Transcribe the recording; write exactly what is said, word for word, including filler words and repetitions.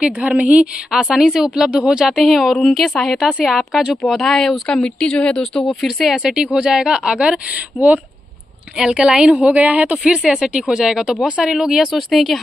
घर में ही आसानी से उपलब्ध हो जाते हैं और उनके सहायता से आपका जो पौधा है उसका मिट्टी जो है दोस्तों वो फिर से एसिडिक हो जाएगा। अगर वो एल्कलाइन हो गया है तो फिर से एसिडिक हो जाएगा। तो बहुत सारे लोग यह सोचते हैं कि।